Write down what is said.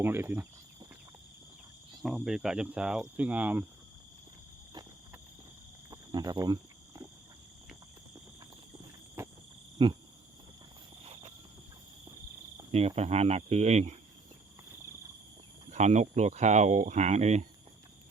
งเลยทีนะ อ๋อบรรยากาศยามเช้าสวยงาม นะครับผม นี่ก็ปัญหาหนักคือไอ้ ขาวนกหรือว่าข้าวหางนี่